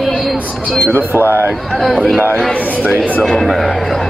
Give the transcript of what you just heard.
To the flag of the United States of America.